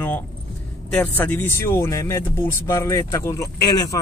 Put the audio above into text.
Terza divisione, Mad Bulls Barletta contro Elephant.